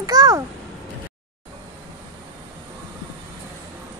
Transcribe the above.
Go.